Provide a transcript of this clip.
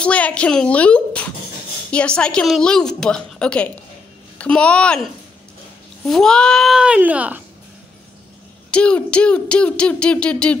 Hopefully I can loop. Yes, I can loop. Okay, come on. Run! Dude, dude, dude, dude, dude, dude, dude.